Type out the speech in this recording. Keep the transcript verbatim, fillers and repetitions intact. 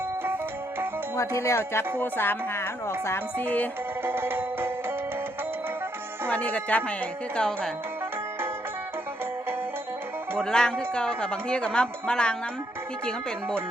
งวดที่แล้วจับคู่สามหามันออกสามสี่ งวดนี้ก็จับให้คือเก่าค่ะ บนล่างคือเก่าค่ะ บางทีก็มามาล่างน้ำที่จริงมันเป็นบน